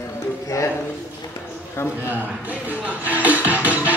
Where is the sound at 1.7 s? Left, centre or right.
Left.